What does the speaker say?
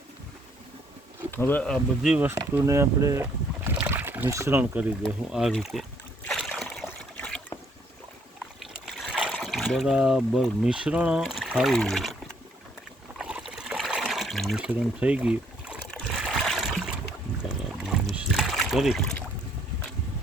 હવે આ બધી વસ્તુને આપણે મિશ્રણ કરી દઈશું આ રીતે. બરાબર મિશ્રણ થવું જોઈએ. મિશ્રણ થઈ ગયું. બરાબર મિશ્રણ કરી.